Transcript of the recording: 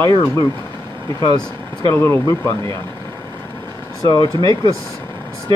Wire loop because it's got a little loop on the end. So to make this